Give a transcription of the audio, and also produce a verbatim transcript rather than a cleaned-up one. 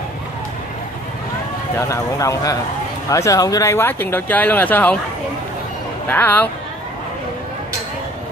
Chợ nào cũng đông ha. Ở Sơ Hùng vô đây quá chừng đồ chơi luôn rồi Sơ Hùng. Đã không?